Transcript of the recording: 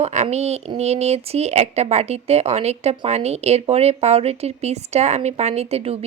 আমি নিয়ে নিয়েছি একটা বাটিতে অনেকটা পানি। এরপরে পাউরুটির পিসটা আমি পানিতে ডুবিয়ে।